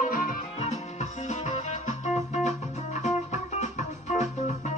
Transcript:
(no speech)